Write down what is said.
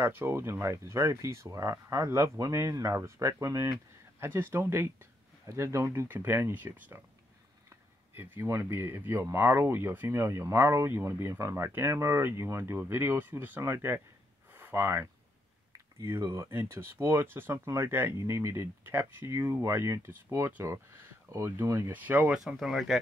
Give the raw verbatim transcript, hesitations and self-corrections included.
I chose in life is very peaceful. I, I love women. I respect women. I just don't date. I just don't do companionship stuff. If you wanna be, if you're a model, you're a female, you're a model, you wanna be in front of my camera, you wanna do a video shoot or something like that, fine. You're into sports or something like that, you need me to capture you while you're into sports or, or doing a show or something like that.